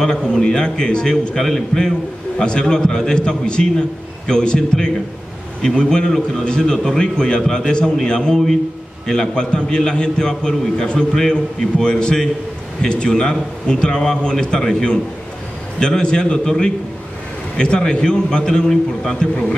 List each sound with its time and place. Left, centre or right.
0.0 s a man's voice: centre